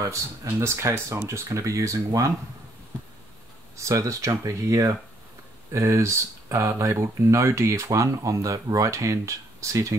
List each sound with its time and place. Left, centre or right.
0.0 s speech: right
0.6 s speech: right
3.7 s speech: right